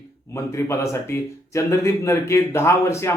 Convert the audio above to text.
मंत्रिपदासाठी. चंद्रदीप नरके 10 वर्षे.